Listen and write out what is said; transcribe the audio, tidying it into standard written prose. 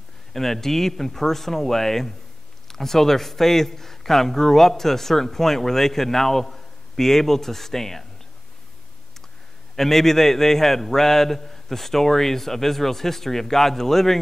in a deep and personal way. And so their faith kind of grew up to a certain point where they could now be able to stand. And maybe they had read the stories of Israel's history of God delivering